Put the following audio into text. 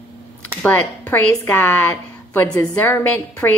But praise God for discernment.